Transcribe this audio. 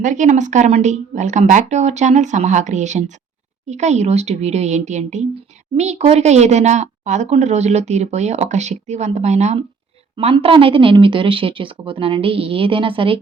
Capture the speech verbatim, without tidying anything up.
అందరికీ నమస్కారం అండి. Welcome back to our channel Samaha Creations. ఇక ఈరోజు వీడియో ఏంటి అంటే, మీ కోరిక ఏదైనా పదకొండు రోజుల్లో తీరిపోయే ఒక శక్తివంతమైన మంత్రాన్ని అయితే నేను మీతో షేర్ చేసుకోబోతున్నానండి. ఏదైనా సరే.